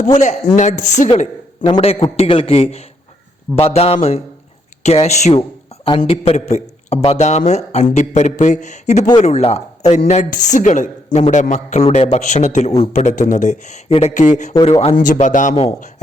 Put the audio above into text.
അതുപോലെ നട്ട്സുകൾ നമ്മുടെ കുട്ടികൾക്ക് ബദാം, കാഷ്യൂ, അണ്ടിപ്പരിപ്പ്, ബദാം, അണ്ടിപ്പരിപ്പ് ഇതുപോലുള്ള നട്ട്സുകൾ നമ്മുടെ മക്കളുടെ ഭക്ഷണത്തിൽ ഉൾപ്പെടുത്തുന്നത്. ഇടയ്ക്ക് ഒരു 5 ബദാമോ.